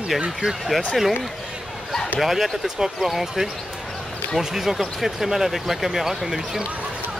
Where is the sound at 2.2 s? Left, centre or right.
Centre.